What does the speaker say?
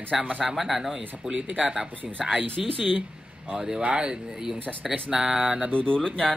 Sama-sama na, no? Yung sa politika, tapos yung sa ICC, o, di ba? Yung sa stress na nadudulot niya.